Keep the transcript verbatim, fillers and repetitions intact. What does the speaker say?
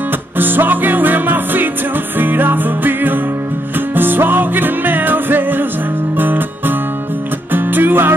Was walking with my feet ten feet off a Beale. Was walking in Memphis. Do I